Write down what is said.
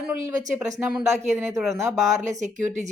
ബാറിനുള്ളിൽ വെച്ച് പ്രശ്നമുണ്ടാക്കിയതിനെ തുടർന്ന് ബാറിലെ സെക്യൂരിറ്റി.